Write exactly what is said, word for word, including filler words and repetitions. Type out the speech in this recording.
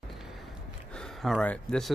All right, this is.